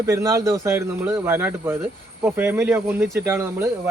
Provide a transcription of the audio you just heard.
പെരുന്നാൾ ദിവസമായിരുന്നു നമ്മൾ വയനാട്ടിൽ പോയത്. അപ്പോൾ ഫാമിലിയൊക്കെ ഒന്നിച്ചിട്ടാണ് നമ്മൾ.